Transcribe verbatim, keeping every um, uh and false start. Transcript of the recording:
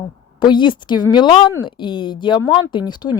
Поїздки в Мілан і діаманти ніхто.